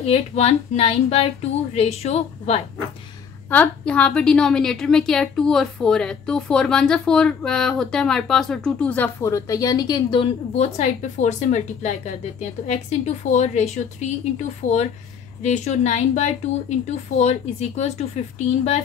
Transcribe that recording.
8 1 9 by 2 ratio y। अब यहाँ पे डिनोमिनेटर में क्या है, 2 और 4 है, तो 4 1 ज़ा 4 होता है हमारे पास और 2 2 ज़ा 4 होता है, यानी कि इन दोनों बोथ साइड पे 4 से मल्टीप्लाई कर देते हैं। तो x into 4 ratio 3 into 4 ratio 9 by 2 into 4 is equals to 15 by।